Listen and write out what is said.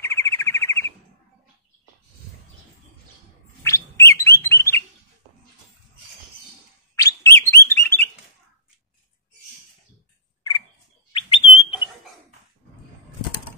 (no speech)